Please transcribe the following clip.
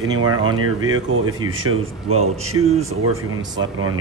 Anywhere on your vehicle if you choose, or if you want to slap it on